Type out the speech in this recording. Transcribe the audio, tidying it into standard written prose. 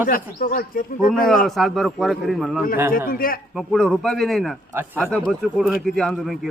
पूर्ण 7-12 कोरा करीन म्हणला होता. मग कुठं रुपया बी नाही ना. आता बच्चू कडून किती आंदोलन केलं.